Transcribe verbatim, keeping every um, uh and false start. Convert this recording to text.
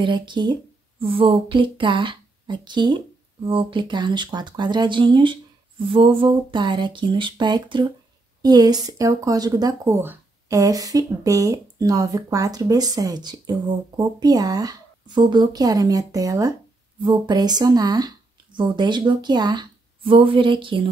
Vir aqui, vou clicar aqui, vou clicar nos quatro quadradinhos, vou voltar aqui no espectro e esse é o código da cor, F B nove quatro B sete. Eu vou copiar, vou bloquear a minha tela, vou pressionar, vou desbloquear, vou vir aqui no